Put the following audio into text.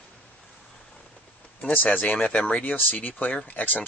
And this has AM/FM radio, CD player, XM